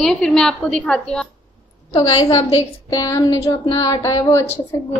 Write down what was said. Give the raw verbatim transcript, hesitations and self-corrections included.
फिर मैं आपको दिखाती हूँ। तो गाइस आप देख सकते हैं हमने जो अपना आटा है वो अच्छे से गूंद।